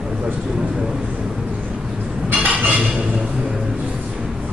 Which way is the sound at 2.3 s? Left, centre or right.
Right.